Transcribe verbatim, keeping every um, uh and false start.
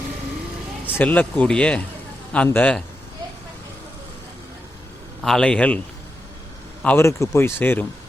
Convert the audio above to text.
செல்லக்கூடிய அந்த அலைகள் அவருக்கு போய் சேரும்.